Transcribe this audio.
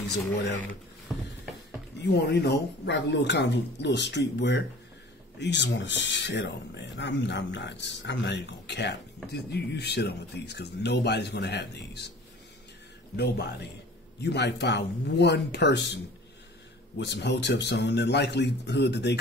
Or whatever. You want to, you know, rock a little kind of little streetwear. You just want to shit on, man. I'm not even gonna cap. You shit on with these because nobody's gonna have these. Nobody. You might find one person with some Hoteps on. The likelihood that they